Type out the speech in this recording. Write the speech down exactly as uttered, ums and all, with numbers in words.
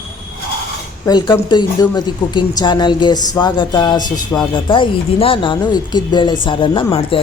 Welcome to Indumati cooking ಚಾನಲ್ಗೆ ಸ್ವಾಗತ ಸುಸ್ವಾಗತ. ಈ ದಿನ ನಾನು ಇದ್ಕಿದ ಬೇಳೆ ಸಾರನ್ನು ಮಾಡ್ತಾ.